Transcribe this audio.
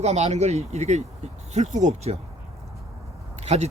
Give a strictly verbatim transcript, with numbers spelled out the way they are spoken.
많은 걸 이렇게 쓸 수가 없죠. 가지.